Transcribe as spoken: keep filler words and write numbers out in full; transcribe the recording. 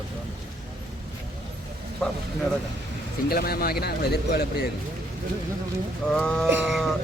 பார்ப்போம் என்ன நடக்கும். சிங்களமயமாக்கினா உங்களோட எதிர்ப்புகள் எப்படி இருக்கும்? ஆஹ்.